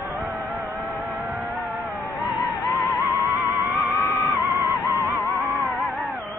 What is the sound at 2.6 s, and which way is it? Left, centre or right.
Music, left.